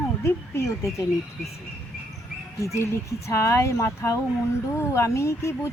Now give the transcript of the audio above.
দিব্যি ওতেচে নিট পিসি। কি যে লিখি ছাই মাথা ও মুন্ডু আমি কি।